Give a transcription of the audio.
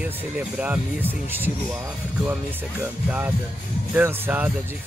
Celebrar a missa em estilo afro, uma missa cantada, dançada, de